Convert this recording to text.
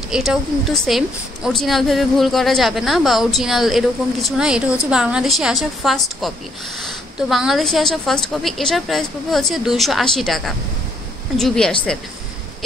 এটাও কিন্তু same, original ভেবে ভুল করা যাবে না বা অরিজিনাল এরকম কিছু না, এটা হচ্ছে বাংলাদেশে আসা ফার্স্ট কপি। তো বাংলাদেশে আসা ফার্স্ট কপি, এটার প্রাইস পড়বে হচ্ছে 280 টাকা জুবিয়ার্সের।